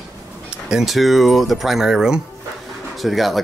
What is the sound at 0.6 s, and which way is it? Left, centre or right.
Speech, centre.